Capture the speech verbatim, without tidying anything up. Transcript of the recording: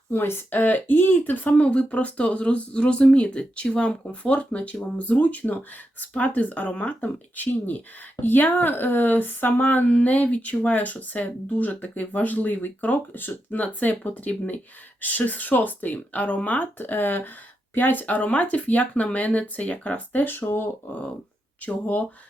Ось, е, і тим самим ви просто зроз- зрозумієте, чи вам комфортно, чи вам зручно спати з ароматом, чи ні. Я е, сама не відчуваю, що це дуже такий важливий крок, що на це потрібний ши- шостий аромат. Е, П'ять ароматів, як на мене, це якраз те, що, е, чого.